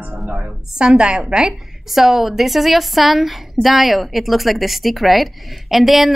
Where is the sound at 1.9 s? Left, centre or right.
Centre.